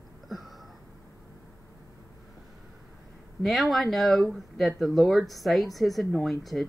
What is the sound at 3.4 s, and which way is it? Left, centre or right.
A woman's voice, centre.